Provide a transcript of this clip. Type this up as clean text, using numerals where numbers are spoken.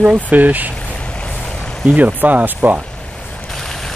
Fish, you get a 5 spot.